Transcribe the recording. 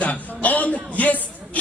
On jest.